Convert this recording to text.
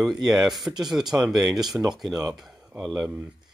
Yeah, just for the time being, just for knocking up, I'll